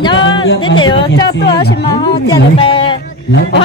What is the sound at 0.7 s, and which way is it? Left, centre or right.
Speech, left.